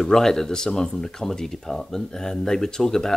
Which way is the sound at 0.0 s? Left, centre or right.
Centre.